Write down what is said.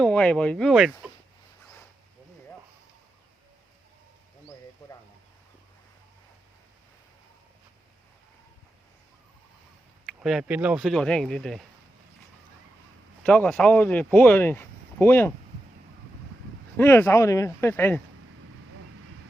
ไว้บ่คือไว้ บ่มีแล้ว มันบ่เฮ็ดโกดังนะ พ่อใหญ่เป็นเราสุดยอดแห่งนี้เด้ เจ้ากับเสานี่ผูแล้วนี่ผูยัง นี่เสานี่ไหมไปใส่นี่